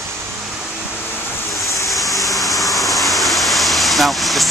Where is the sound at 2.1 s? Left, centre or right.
Left.